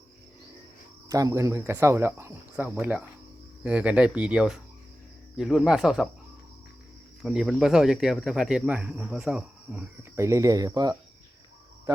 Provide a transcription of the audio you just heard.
ตามอื่นเพิ่นก็เศร้าแล้วเศร้าหมดแล้ว เออกันได้ปีเดียว ปีรุ่นมาเศร้าสับ วันนี้มันบ่เศร้าจักเตียพระเทศมาบ่เศร้า ไปเรื่อยๆเพราะ